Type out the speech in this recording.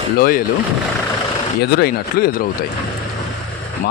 లోయలు ఎదురైనట్లు ఎదురవుతాయి.